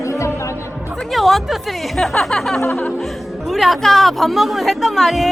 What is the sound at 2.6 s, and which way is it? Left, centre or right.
Music, left.